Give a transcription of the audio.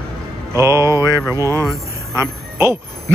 Oh, everyone. Oh,